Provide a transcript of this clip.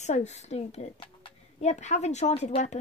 So stupid. Yep, have enchanted weapon.